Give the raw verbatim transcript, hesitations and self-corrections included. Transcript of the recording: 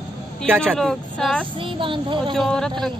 क्या चाहती लोग सास और जो औरत।